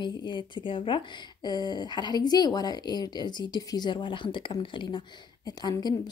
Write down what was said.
ትገብራ። ሓደ ሓደ ግዜ ዋላ እዚ diffuser ዋላ ክንጥቀም ንኽእል ኢና። ዕጣን ግን።